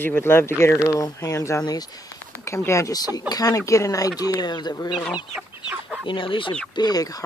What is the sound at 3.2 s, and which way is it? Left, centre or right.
Speech, left.